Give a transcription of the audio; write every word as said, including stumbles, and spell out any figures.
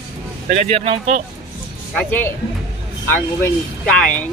Taga German po. Kasi ang Weinstein.